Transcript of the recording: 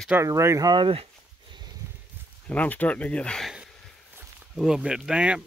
It's starting to rain harder, and I'm starting to get a little bit damp.